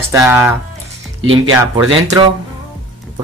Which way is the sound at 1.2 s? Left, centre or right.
Right.